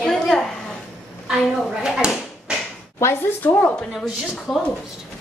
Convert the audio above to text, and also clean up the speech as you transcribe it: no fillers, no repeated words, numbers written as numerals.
I know, right? Why is this door open? It was just closed.